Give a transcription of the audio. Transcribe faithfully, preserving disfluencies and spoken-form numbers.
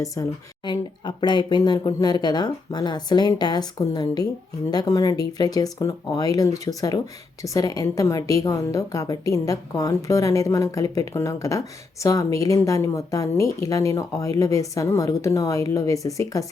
చేశాను. అండ్ అప్పుడే అయిపోయింది అనుకుంటున్నారు కదా, మన అసలైన టాస్క్ ఉందండి. ఇందాక మనం డీప్ ఫ్రై చేసుకున్న ఆయిల్ ఉంది చూసారు, చూసారా ఎంత మడ్డీగా ఉందో. కాబట్టి ఇందాక కార్న్ఫ్లోర్ అనేది మనం కలిపి పెట్టుకున్నాం కదా, సో ఆ మిగిలిన దాన్ని మొత్తాన్ని ఇలా నేను ఆయిల్లో వేసాను. మరుగుతున్న ఆయిల్లో వేసేసి.